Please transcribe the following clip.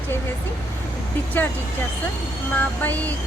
చేసేసి డిశ్చార్జ్ ఇచ్చారు సార్. మా అబ్బాయి.